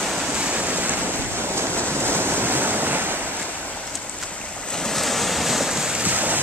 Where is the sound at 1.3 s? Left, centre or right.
Right.